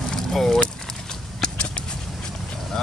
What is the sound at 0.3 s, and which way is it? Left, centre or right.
Vehicle, centre.